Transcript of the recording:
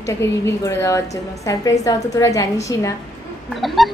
টাকে রিভিল করে দেওয়ার জন্য। সারপ্রাইজ দেওয়া তো তোরা জানিসই না।